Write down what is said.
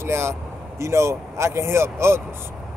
Now, you know, I can help others.